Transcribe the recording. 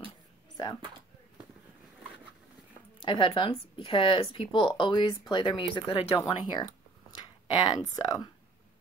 So I have headphones because people always play their music that I don't want to hear. And so.